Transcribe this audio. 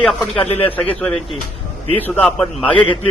आपण काढलेली आहे सगळे सोयऱ्यांची, ती सुद्धा आपण मागे घेतली.